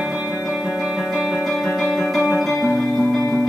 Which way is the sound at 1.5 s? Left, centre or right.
Centre.